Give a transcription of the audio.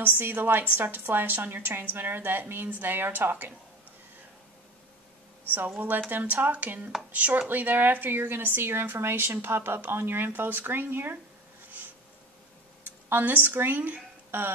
You'll see the lights start to flash on your transmitter. That means they are talking. So we'll let them talk, and shortly thereafter you're going to see your information pop up on your info screen here. On this screen,